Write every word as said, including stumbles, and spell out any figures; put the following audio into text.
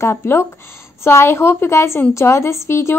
Look. So I hope you guys enjoy this video.